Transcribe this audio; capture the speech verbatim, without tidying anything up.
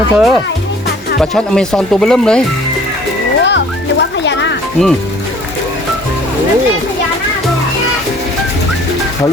เธอ ปลาช่อนอเมซอนตัวเบ้อเริ่มเลย โอ้นึกว่าพญานาค อืม เล่นพญานาคเลยอะ เขา